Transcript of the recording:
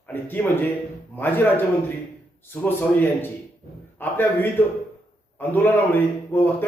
आणि ती म्हणजे माजी राज्यमंत्री सुबोध सावजी यांची. आपल्या विविध आंदोलनामुळे व वक्तव्य.